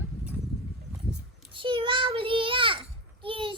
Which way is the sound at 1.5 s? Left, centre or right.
Centre.